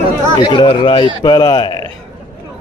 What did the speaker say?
इकडं रायफल आहे.